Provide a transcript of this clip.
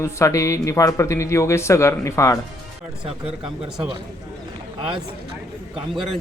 न्यूजसाठी निफाड प्रतिनिधी योगेश सगर, निफाड. साखर कामगार सभा आज कामगारांची.